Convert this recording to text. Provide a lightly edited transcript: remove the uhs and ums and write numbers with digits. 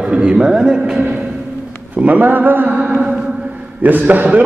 في إيمانك. ثم ماذا؟ يستحضرون.